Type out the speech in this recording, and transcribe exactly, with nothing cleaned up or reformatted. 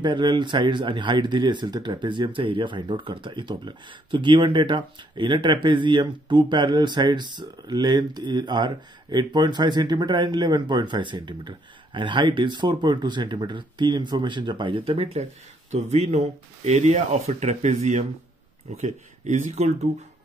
Parallel sides आणि height दिली असेल तर ट्रॅपेझियमचा area find out करता येतो आपल्याला. So given data in a trapezium two parallel sides length are eight point five centimeter and eleven point five centimeter and height is four point two centimeter. तीन information ज्या पाहिजे त्या भेटल्या. So we know area of a trapezium, okay, is equal to.